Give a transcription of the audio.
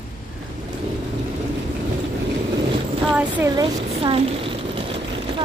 Oh, I see left sign.